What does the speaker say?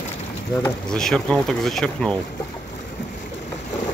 Да-да. Зачерпнул так зачерпнул.